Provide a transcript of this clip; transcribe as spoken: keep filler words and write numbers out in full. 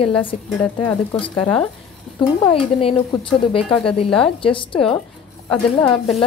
ಎಲ್ಲ ಸಿಕ್ಬಿಡತ್ತೆ. ಅದಕ್ಕೋಸ್ಕರ ತುಂಬ ಇದನ್ನೇನು ಕುದಿಸೋದು ಬೇಕಾಗೋದಿಲ್ಲ. ಜಸ್ಟ್ ಅದೆಲ್ಲ ಬೆಲ್ಲ.